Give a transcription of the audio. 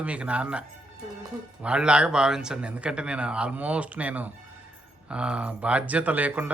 మీకు నాన్న వాళ్ళలాగా భావించండి. ఎందుకంటే నేను ఆల్మోస్ట్ బాధ్యత లేకుండా.